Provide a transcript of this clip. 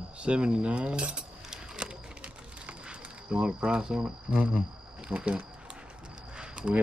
79. Don't have a price on it? Mm-mm. Okay. We